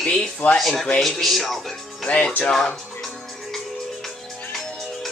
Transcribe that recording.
Beef, what, and gravy? Later, John.